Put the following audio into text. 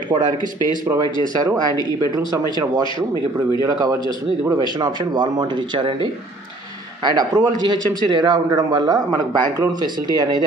పెట్టుకోవడానికి space provide చేశారు. And ఈ బెడ్రూమ్కి సంబంధించిన వాష్రూమ్ మీకు ఇప్పుడు వీడియోలో కవర్ చేస్తుంది. ఇది కూడా western option, wall mounted ఇచ్చారండి. And approval GHMC RERA ఉండడం వల్ల మనకు bank loan facility అనేది